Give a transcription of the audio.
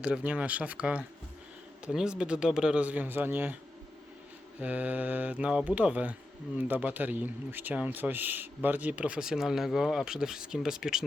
Drewniana szafka to niezbyt dobre rozwiązanie na obudowę do baterii. Chciałem coś bardziej profesjonalnego, a przede wszystkim bezpiecznego.